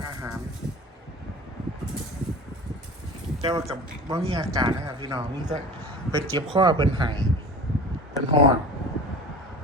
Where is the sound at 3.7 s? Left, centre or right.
Right.